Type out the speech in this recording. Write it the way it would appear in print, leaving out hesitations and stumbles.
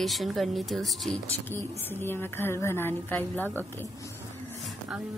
करनी थी उस चीज़ की, इसलिए मैं कल बना नहीं पाई व्लॉग। ओके, अभी।